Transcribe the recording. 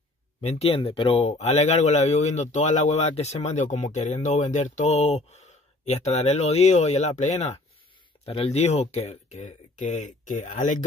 ¿Me entiendes? Pero Alex Gárgola vio viendo toda la hueva que se mandó, como queriendo vender todo. Y hasta Darell lo dijo, y es la plena. Darell dijo que Alex.